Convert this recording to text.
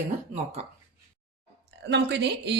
എന്ന് നോക്കാം. നമുക്കിനി ഈ